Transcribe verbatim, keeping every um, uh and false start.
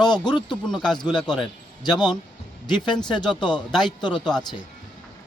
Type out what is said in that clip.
গুরুত্বপূর্ণ কাজগুলো করেন, যেমন ডিফেন্সে যত দায়িত্বরত আছে।